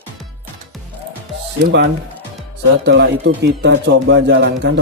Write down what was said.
Simpan. Setelah itu kita coba jalankan.